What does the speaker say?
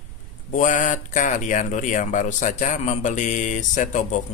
Buat kalian lur yang baru saja membeli set-top box.